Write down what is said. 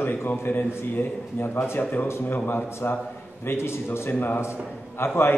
Konferencie dňa 28. marca 2018, ako aj